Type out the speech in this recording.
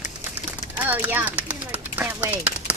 Oh, yum. Can't wait.